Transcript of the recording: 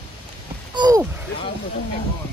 Oh!